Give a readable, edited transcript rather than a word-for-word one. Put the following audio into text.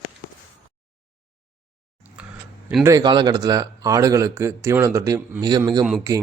இன்றைய காலகட்டத்தில் ஆடுகளுக்கு தீவன தொட்டி மிக மிக முக்கியம்.